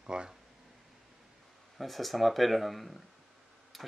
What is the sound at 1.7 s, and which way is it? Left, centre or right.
Speech, centre.